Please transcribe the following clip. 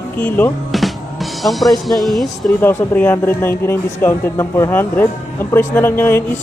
Kilo. Ang price niya is 3,399, discounted ng 400. Ang price na lang niya ngayon is